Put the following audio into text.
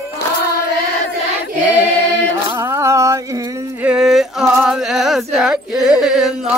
आवे सकीना।